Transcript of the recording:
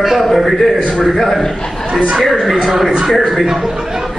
Up every day, I swear to God. It scares me, Tony, it scares me.